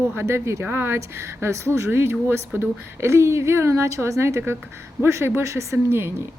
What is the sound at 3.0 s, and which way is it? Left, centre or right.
A woman's voice, right.